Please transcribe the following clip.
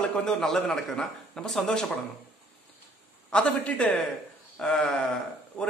வந்து ஒரு நல்லது நடக்குதுன்னா நம்ம சந்தோஷப்படணும். அதை விட்டுட்டு ஒரு